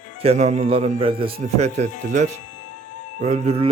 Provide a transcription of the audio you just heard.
Kenanlıların beldesini fethettiler. Öldürülen